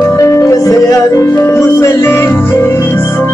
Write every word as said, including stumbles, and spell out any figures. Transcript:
Que sean muy feliz.